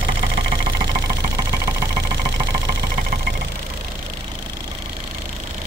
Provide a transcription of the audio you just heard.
(no speech)